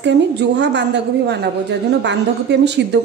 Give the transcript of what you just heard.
আজকে আমি জোহা বাঁধাকপি বানাবো, যার জন্য বাঁধাকপি আমি সিদ্ধ।